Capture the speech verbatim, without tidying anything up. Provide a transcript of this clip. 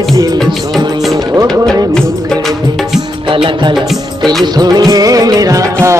दिल सोहणिए, ओ गोरे मुखड़े ते काला काला तिल सोहणिए मेरा।